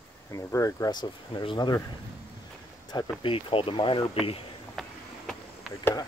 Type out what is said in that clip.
And they're very aggressive. And there's another type of bee called the miner bee.